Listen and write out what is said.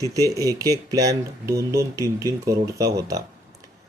तिथे एक एक प्लॅन 2-2, 3-3 करोडचा होता.